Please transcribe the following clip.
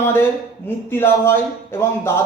আমাদের মুক্তি লাভ হয় এবং।